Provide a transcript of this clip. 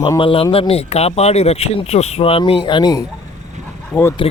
మమ్మల్ని అందరినీ కాపాడి రక్షించు స్వామి అని ఓ.